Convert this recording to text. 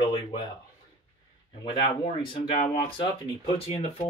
Really well. And without warning, some guy walks up and he puts you in the full.